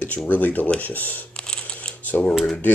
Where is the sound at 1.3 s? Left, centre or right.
Centre.